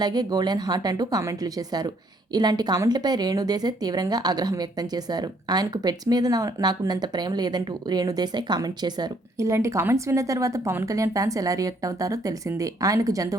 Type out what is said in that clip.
అలాగే golden heart అంటూ కామెంట్లు చేశారు. ఇలాంటి కామెంట్లపై రేణుదేశాయ్ తీవ్రంగా ఆగ్రహం వ్యక్తం చేశారు. ఆయనకు పెట్స్ మీద నాకున్నంత ప్రేమ లేదంటూ రేణుదేశాయ్ కామెంట్ చేశారు. ఇలాంటి కామెంట్స్ విన్న తర్వాత పవన్ కళ్యాణ్ ఫ్యాన్స్ ఎలా రియాక్ట్ అవుతారో తెలిసిందే. ఆయనకు జంతు.